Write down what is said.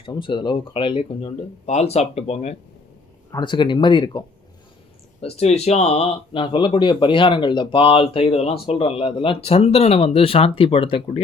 சிறிதளவு காலையிலே கொஞ்சோண்டு பால் சாப்பிட்டு போங்க, மனசுக்கு நிம்மதி இருக்கும். ஃபஸ்ட்டு விஷயம், நான் சொல்லக்கூடிய பரிகாரங்கள், இந்த பால் தயிர் இதெல்லாம் சொல்கிறேன்ல, அதெல்லாம் சந்திரனை வந்து சாந்திப்படுத்தக்கூடிய.